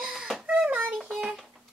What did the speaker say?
I'm out of here.